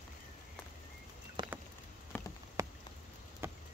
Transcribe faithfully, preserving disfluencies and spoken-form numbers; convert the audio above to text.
(no speech)